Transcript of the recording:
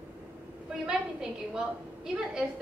But you might be thinking, well, even if